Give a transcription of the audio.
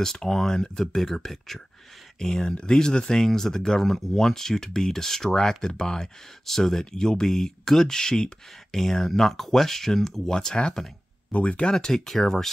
On the bigger picture. And these are the things that the government wants you to be distracted by so that you'll be good sheep and not question what's happening. But we've got to take care of